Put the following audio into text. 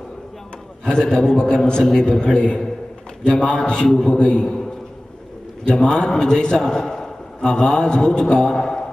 हज़रत अबू बकर मुसल्ले पर खड़े, जमात शुरू हो गई। जमात में जैसा आगाज़ हो चुका।